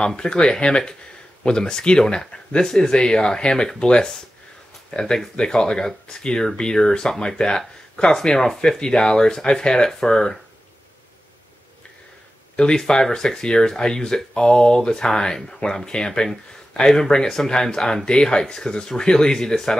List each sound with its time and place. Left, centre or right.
0.0 s speech: left
12.5 s speech: centre